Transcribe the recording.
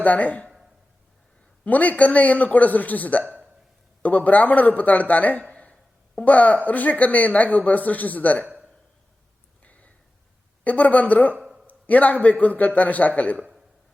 ಇದ್ದಾನೆ. ಮುನಿ ಕನ್ಯೆಯನ್ನು ಕೂಡ ಸೃಷ್ಟಿಸಿದ. ಒಬ್ಬ ಬ್ರಾಹ್ಮಣ ರೂಪ ತಾಳ್ತಾನೆ, ಒಬ್ಬ ಋಷಿ ಕನ್ಯೆಯನ್ನಾಗಿ ಒಬ್ಬ ಸೃಷ್ಟಿಸಿದ್ದಾನೆ. ಇಬ್ಬರು ಬಂದರು. ಏನಾಗಬೇಕು ಅಂತ ಕೇಳ್ತಾನೆ ಶಾಕಲ್ಯರು.